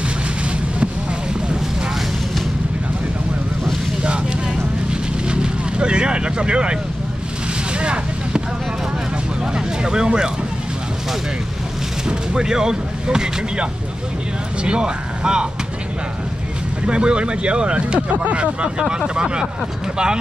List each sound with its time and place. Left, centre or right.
5.3 s vehicle: right
7.8 s vehicle: right
9.5 s vehicle: centre
12.1 s speech: centre
16.8 s speech: right